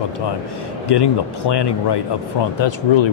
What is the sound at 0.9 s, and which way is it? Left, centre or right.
Speech, left.